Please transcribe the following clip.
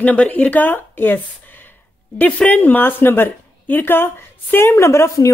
Number இருக்கா? S. Different mass number இருக்கா? Same number of.